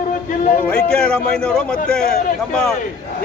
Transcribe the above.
ವೈ.ಕೆ. ರಾಮಯ್ಯನವರು ಮತ್ತೆ ನಮ್ಮ.